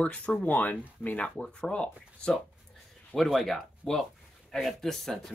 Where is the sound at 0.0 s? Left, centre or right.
Left.